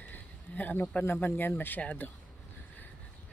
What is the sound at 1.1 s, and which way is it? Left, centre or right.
Speech, left.